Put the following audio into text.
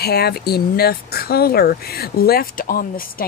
Have enough color left on the stamp.